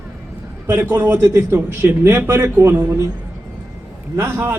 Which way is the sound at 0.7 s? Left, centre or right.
Right.